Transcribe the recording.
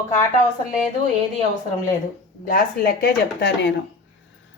కాట అవసరం లేదు, ఏది అవసరం లేదు, గ్లాసు లెక్కే చెప్తాను నేను.